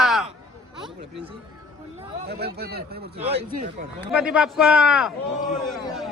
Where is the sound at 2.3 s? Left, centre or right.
Right.